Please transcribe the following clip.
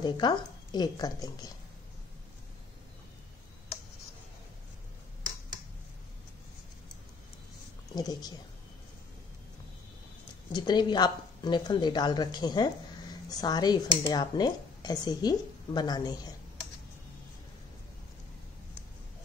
का एक कर देंगे। ये देखिए, जितने भी आपने फंदे डाल रखे हैं सारे ही फंदे आपने ऐसे ही बनाने हैं।